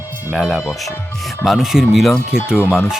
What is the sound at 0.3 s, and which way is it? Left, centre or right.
Speech, centre.